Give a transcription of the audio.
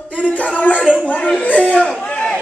any kind of way they want to live.